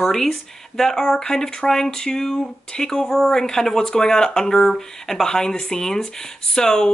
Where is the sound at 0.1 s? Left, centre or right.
Centre.